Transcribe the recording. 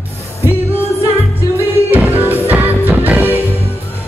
People said to me, people said to me.